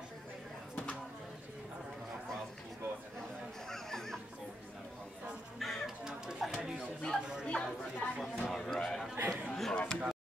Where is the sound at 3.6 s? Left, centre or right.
Centre.